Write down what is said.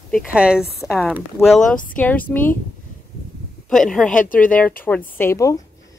Because Willow scares me, putting her head through there towards Sable.